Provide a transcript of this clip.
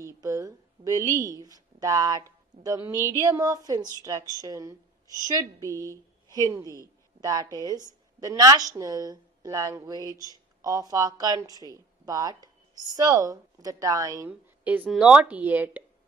People believe that the medium of instruction should be Hindi, that is, the national language of our country. But, sir, the time is not yet.